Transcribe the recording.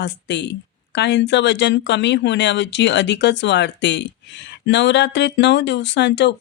भासते. काहींचं वजन कमी होण्याऐवजी अधिकच वाढते. नवरात्रीत 9 दिवसांच्या.